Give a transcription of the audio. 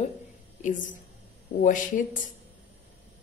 Is wash it.